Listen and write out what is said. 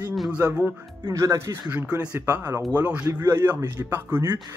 Nous avons une jeune actrice que je ne connaissais pas, alors ou alors je l'ai vue ailleurs mais je ne l'ai pas reconnue.